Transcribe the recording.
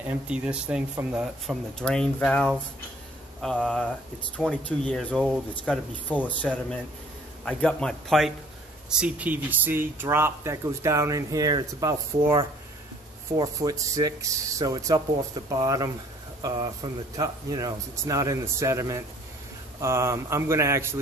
Empty this thing from the drain valve. It's 22 years old. It's got to be full of sediment. I got my pipe CPVC drop that goes down in here. It's about 4 foot 6, so it's up off the bottom from the top. You know, it's not in the sediment. I'm going to actually